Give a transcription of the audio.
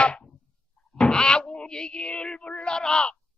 아궁지기를 불러라.